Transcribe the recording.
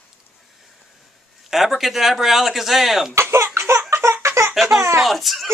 Abracadabra alakazam! Has no spots.